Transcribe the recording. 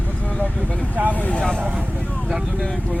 মানে চাপ হবে, যার জন্য আমি।